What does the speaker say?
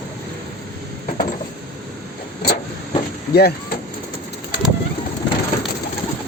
Gel.